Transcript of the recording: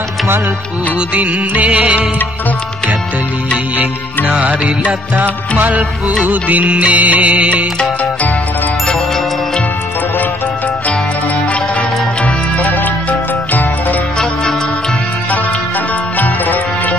මල් පුදින්නේ, යටලියෙන් නාරි ලතා මල් පුදින්නේ.